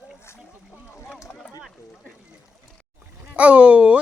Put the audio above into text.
โอ้